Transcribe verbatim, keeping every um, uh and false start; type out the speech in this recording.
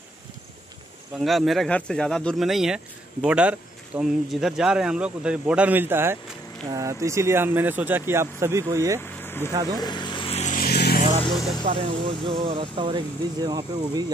बंगाल मेरे घर से ज़्यादा दूर में नहीं है बॉर्डर, तो हम जिधर जा रहे हैं हम लोग उधर बॉर्डर मिलता है, तो इसीलिए हम मैंने सोचा कि आप सभी को ये दिखा दूं। और आप लोग देख पा रहे हैं वो जो रास्ता और एक ब्रिज है वहाँ पे, वो भी।